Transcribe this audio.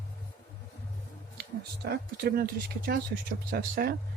Ось так. Потрібно трішки часу, щоб це все.